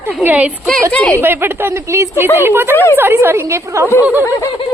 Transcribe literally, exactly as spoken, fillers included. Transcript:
Guys, భయపెడుతుంది. Please please, వెళ్ళిపోతాను. Sorry sorry, ఇంకెప్పుడు రావు.